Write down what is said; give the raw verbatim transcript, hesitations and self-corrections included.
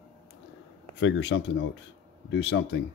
Figure something out. Do something.